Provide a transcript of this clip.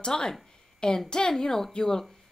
Time. And then, you will.